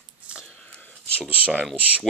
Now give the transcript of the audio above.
So the sign will switch.